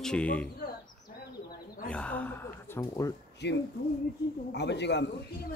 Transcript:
그렇지. 야, 참 올. 지금 아버지가.